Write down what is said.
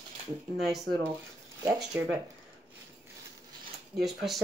Nice little texture, but you just push.